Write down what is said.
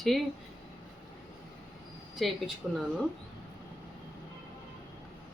చేయించుకున్నాను.